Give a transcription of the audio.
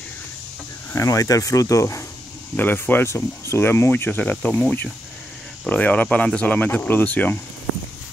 Bueno, ahí está el fruto del esfuerzo. Sudé mucho, se gastó mucho, pero de ahora para adelante solamente es producción.